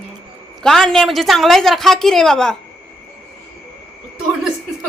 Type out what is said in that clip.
का अन्याय म्हणजे चांगला आहे जरा, खा की रे बाबा. तोंड.